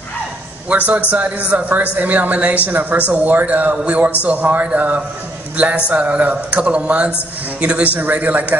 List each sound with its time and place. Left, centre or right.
0.7 s speech: right